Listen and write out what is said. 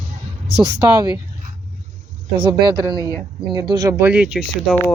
Сустави тазобедрені є. Мені дуже болить ось сюди.